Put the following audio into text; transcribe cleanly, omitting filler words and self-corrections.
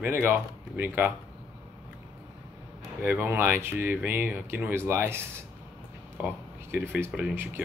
Bem legal de brincar. E aí vamos lá, a gente vem aqui no slice. Ó, o que que ele fez pra gente aqui.